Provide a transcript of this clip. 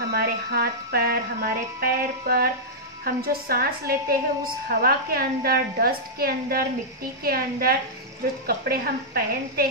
हमारे हाथ पर, हमारे पैर पर, हम जो सांस लेते हैं उस हवा के अंदर, डस्ट के अंदर, मिट्टी के अंदर, जो कपड़े हम पहनते।